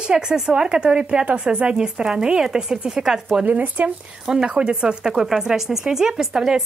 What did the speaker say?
Аксессуар, который прятался с задней стороны, это сертификат подлинности. Он находится вот в такой прозрачной слюде, представляет